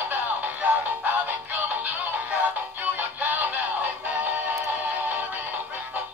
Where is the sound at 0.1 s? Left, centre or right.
Right.